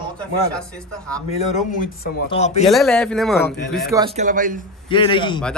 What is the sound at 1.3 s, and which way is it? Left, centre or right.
Speech, centre.